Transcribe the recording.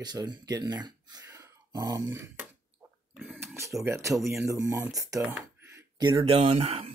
I said, getting there. Still got till the end of the month to get her done.